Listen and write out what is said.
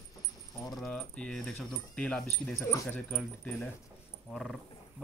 और ये देख सकते हो टेल आप इसकी देख सकते हो कैसे कर्ल टेल है। और।